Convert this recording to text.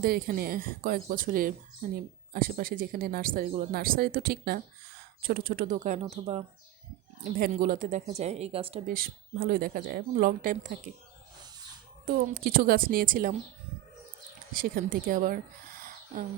এখানে কয়েক বছরে মানে আশেপাশে যেখানে নার্সারিগুলো, নার্সারি তো ঠিক না, ছোট ছোট দোকান অথবা ভ্যানগুলোতে দেখা যায় এই গাছটা বেশ ভালোই দেখা যায় এবং লং টাইম থাকে। তো কিছু গাছ নিয়েছিলাম সেখান থেকে আবার।